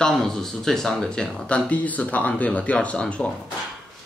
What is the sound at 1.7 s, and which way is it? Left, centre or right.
Speech, left.